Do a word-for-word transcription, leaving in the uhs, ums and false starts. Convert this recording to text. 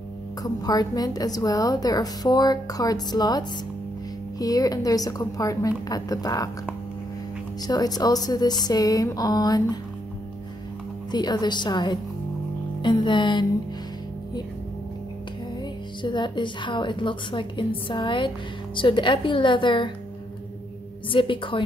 Compartment as well. There are four card slots here, and there's a compartment at the back. So it's also the same on the other side. And then, okay, so that is how it looks like inside. So the Epi Leather Zippy Coin.